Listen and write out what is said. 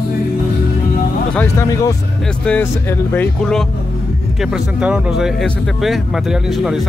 Pues ahí está, amigos, este es el vehículo que presentaron los de STP, material insonorizante.